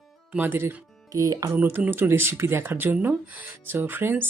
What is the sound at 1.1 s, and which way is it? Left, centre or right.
Speech, right.